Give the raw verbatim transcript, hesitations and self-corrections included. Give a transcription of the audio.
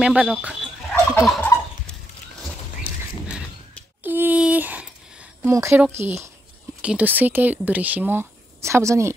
Member rok ki mungkhai roki kintu sui ke bwrwi simo sabjani.